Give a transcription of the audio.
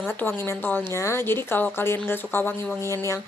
Wangi mentolnya. Jadi kalau kalian gak suka wangi-wangian yang